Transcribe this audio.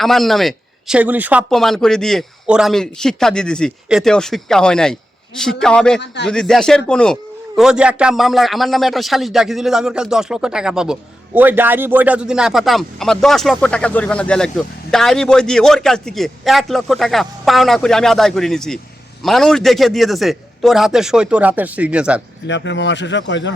আমার নামে, সেগুলি সব প্রমাণ করে দিয়ে ওর আমি শিক্ষা দিয়ে দিছি। এতেও শিক্ষা হয় নাই। শিক্ষা হবে যদি দেশের কোনো, ও যে একটা মামলা আমার নামে একটা সালিশ ডাকিয়েছিল যে আমি ওর কাছে 10 লক্ষ টাকা পাবো, ওই ডায়েরি বইটা যদি না পাতাম আমার 10 লক্ষ টাকা জরিমানা দেওয়া লাগতো। ডায়েরি বই দিয়ে ওর কাছ থেকে 1 লক্ষ টাকা পাওনা করে আমি আদায় করে নিছি। মানুষ দেখে দিয়ে দিয়েছে তোর হাতের সই, তোর হাতের সিগনেচার। তাহলে আপনার মামা শ্বশুর কয়জন?